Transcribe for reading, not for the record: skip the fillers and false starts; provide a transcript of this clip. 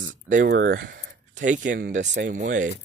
They were taken the same way.